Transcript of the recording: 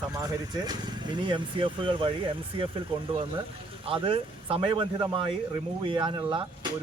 സമാഹരിച്ച് mini MCFകൾ വഴി MCFൽ കൊണ്ടുവന്ന് അത് സമയബന്ധിതമായി റിമൂവ് ചെയ്യാനുള്ള ഒരു